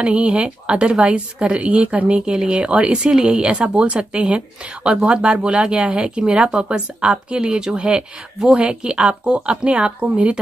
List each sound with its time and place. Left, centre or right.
0.0 s speech: centre